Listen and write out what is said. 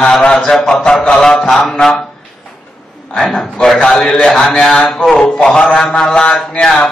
महाराजा पत्थर कला थाम्न हैन, गोर्खालीले हान्याको पहरामा लाग्ने।